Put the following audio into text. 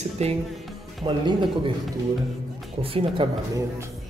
Você tem uma linda cobertura com fino acabamento.